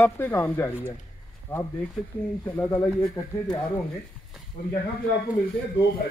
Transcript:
सब पे काम जारी है। आप देख सकते हैं इंशाअल्लाह ताला ये इकट्ठे तैयार होंगे। और यहाँ पे आपको मिलते हैं दो बेड।